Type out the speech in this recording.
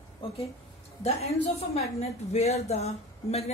Okay, the ends of a magnet where the magnetic